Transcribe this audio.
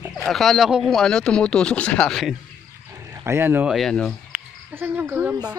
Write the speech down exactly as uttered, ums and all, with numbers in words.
Akala ko kung ano tumutusok sa akin. Ayan oh, ayan oh. Asan yung gagamba?